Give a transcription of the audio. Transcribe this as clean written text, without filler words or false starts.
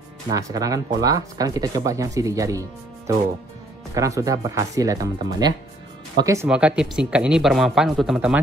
Nah, sekarang kan pola, sekarang kita coba yang sidik jari. Tuh, sekarang sudah berhasil ya teman-teman ya. Oke, semoga tips singkat ini bermanfaat untuk teman-teman.